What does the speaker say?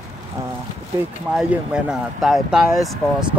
ប្រទេសខ្មែរយើងមិនមែនតែតែស្ករស្